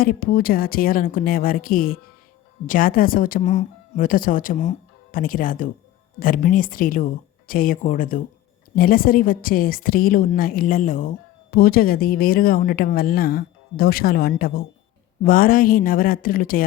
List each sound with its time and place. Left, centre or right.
0.0 s a woman's voice: left